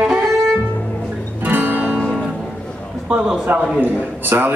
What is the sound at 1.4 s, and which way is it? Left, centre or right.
Music, right.